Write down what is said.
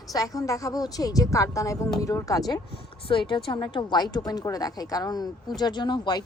So এখন দেখাবো হচ্ছে এই যে কারদানা এবং মিরর কাজের। সো এটা হচ্ছে আমরা একটা হোয়াইট ওপেন করে দেখাই, কারণ পূজার জন্য হোয়াইট।